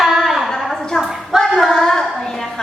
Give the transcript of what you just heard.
ต้อนรับเข้าสู่ช่องเวิร์นเวิร์วันนี้นะคะ